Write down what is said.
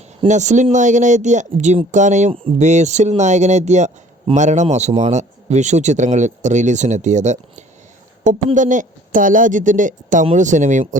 നസ്ലിൻ നായകനായെത്തിയ ജിംഖാനയും ബേസിൽ നായകനെത്തിയ മരണമാസുമാണ് വിഷു ചിത്രങ്ങളിൽ റിലീസിനെത്തിയത്. ഒപ്പം തന്നെ തല അജിത്തിന്റെ തമിഴ് സിനിമയും.